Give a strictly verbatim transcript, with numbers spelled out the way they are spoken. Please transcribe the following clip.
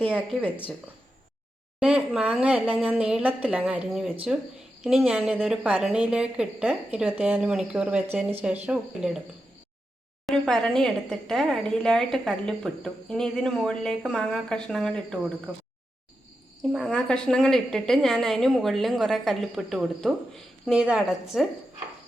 വൃത്തിയാക്കി വെച്ചു. പിന്നെ മാങ്ങ എല്ലാം ഞാൻ നീളത്തിലങ്ങ് അരിഞ്ഞു വെച്ചു. ഇനി ഞാനിതൊരു ഭരണിയിലേക്കിട്ട് ഇരുപത്തിനാല് മണിക്കൂർ വെച്ചതിന് ശേഷം ഉപ്പിലിടും. ഒരു ഭരണി എടുത്തിട്ട് അടിയിലായിട്ട് കല്ലുപ്പിട്ടു. ഇനി ഇതിന് മുകളിലേക്ക് മാങ്ങാ കഷ്ണങ്ങൾ ഇട്ട് കൊടുക്കും. ഈ മാങ്ങാ കഷ്ണങ്ങൾ ഇട്ടിട്ട് ഞാൻ അതിന് മുകളിലും കുറേ കല്ലുപ്പിട്ട് കൊടുത്തു. ഇനി ഇത് അടച്ച്.